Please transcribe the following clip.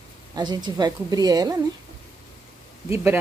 A gente vai cobrir ela, né? De branco.